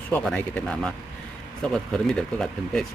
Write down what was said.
수화가 나 있기 때문에 아마 썩어서 거름이 될 것 같은데.